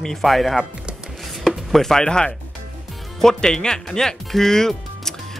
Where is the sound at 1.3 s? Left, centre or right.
Centre.